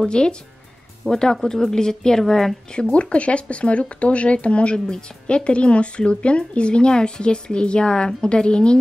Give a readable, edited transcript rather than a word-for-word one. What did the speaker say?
Обалдеть. Вот так вот выглядит первая фигурка. Сейчас посмотрю, кто же это может быть. Это Римус Люпин. Извиняюсь, если я ударение